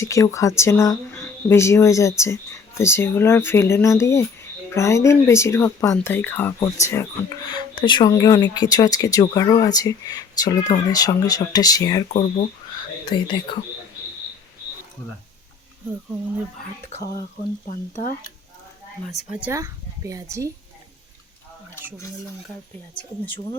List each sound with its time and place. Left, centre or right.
0.0 s speech: centre
13.1 s speech: centre
17.7 s speech: left
19.4 s a woman's voice: centre